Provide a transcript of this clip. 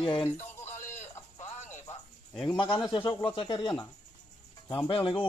Riyen. Ditampa kali bank e, Pak. Ya makane sesuk kula cek riyen ah. Gampil niku.